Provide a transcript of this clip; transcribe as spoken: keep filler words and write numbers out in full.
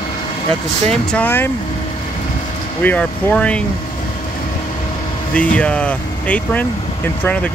At the same time, we are pouring the uh, apron in front of the